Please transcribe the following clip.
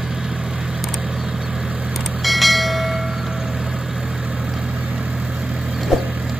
(no speech)